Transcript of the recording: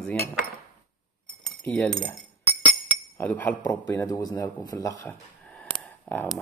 مزيان. يلا هادو بحال بروبينا دوزنا لكم في الآخر. هما.